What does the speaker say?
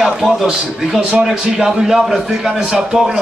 Απόδοση, δίχως όρεξη για δουλειά βρεθήκανε σε απόγνωση.